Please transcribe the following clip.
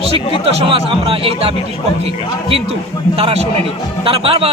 শিক্ষিত সমাজ আমরা এই দাবিটির পক্ষে, কিন্তু তারা শোনেনি। তারা বারবার।